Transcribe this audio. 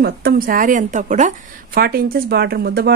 మొత్తం శారీ అంతా కూడా 40 ఇంచెస్ బార్డర్, ముద్ద.